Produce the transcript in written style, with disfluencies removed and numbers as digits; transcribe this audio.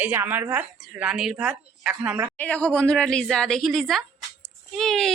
এই যে আমার ভাত, রানীর ভাত। এখন আমরা এই দেখো বন্ধুরা লিজা, দেখি লিজা।